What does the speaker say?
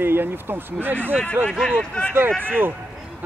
Я не в том смысле. Сразу голову отпускает, все.